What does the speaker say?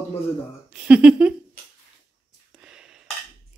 मजेदार।